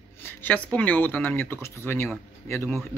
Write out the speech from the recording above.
Сейчас вспомнила, вот она мне только что звонила. Я думаю,